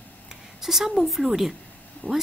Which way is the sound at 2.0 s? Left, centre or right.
Left.